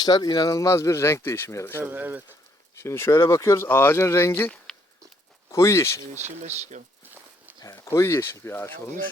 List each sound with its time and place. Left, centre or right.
0.0 s speech: left
1.8 s speech: right
2.7 s speech: left
5.5 s speech: left
7.6 s speech: left